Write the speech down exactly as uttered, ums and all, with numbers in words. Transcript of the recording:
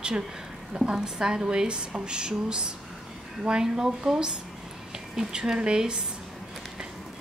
The on sideways of shoes, wine logos, lace.